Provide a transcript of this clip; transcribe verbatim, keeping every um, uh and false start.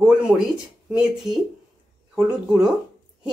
গোলমরিচ, মেথি, হলুদ গুঁড়ো।